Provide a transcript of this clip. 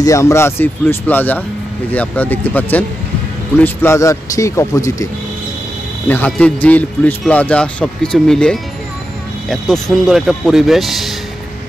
যে আমরা আছি পুলিশ প্লাজা, এই যে আপনারা দেখতে পাচ্ছেন পুলিশ প্লাজা ঠিক অপোজিটে, মানে হাতির ঝিল, পুলিশ প্লাজা সব কিছু মিলে এত সুন্দর একটা পরিবেশ।